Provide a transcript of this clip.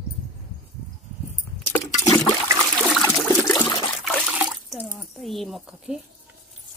తర్వాత ఈ మొక్కకి.